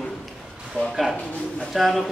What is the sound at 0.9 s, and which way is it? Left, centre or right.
A man's voice, centre.